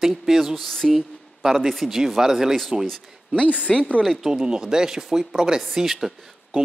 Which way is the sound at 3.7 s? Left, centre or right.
Centre.